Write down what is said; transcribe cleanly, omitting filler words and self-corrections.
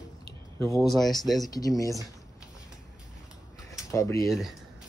Eu vou usar S10 aqui de mesa pra abrir ele.